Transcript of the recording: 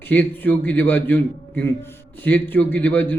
ক্ষেত চৌকি দেবার জন্য।